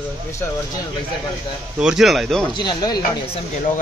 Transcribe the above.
Twister original visor ಬರುತ್ತೆ. Original ಇದು? Original. ಇಲ್ಲಿ ನೋಡಿ, SMK logo.